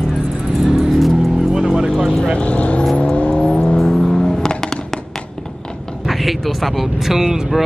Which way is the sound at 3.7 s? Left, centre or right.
Centre.